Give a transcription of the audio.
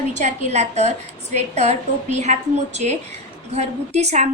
विचार केला तर स्वेटर, टोपी, हातमोजे, घरगुती.